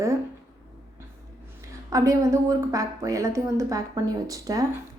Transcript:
அப்படியே வந்து ஊருக்கு பேக் எல்லாத்தையும் வந்து பேக் பண்ணி வச்சுட்டேன்.